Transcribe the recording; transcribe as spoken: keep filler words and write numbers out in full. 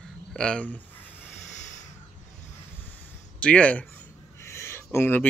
Um, so yeah, I'm gonna be.